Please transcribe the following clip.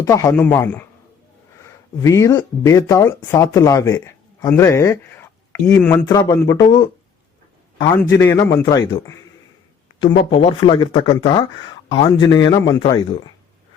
ಹನುಮಾನ್ ವೀರ್ ಬೇತಾಳ್ ಸಾತಲಾವೆ. ಅಂದರೆ ಈ ಮಂತ್ರ ಬಂದ್ಬಿಟ್ಟು ಆಂಜನೇಯನ ಮಂತ್ರ ಇದು. ತುಂಬ ಪವರ್ಫುಲ್ ಆಗಿರ್ತಕ್ಕಂತಹ ಆಂಜನೇಯನ ಮಂತ್ರ ಇದು.